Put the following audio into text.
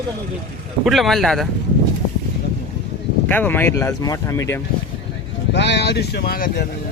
कुठला माल दादा? काय भाव मागितला आज मोठा मीडियम? काय 250 मागा.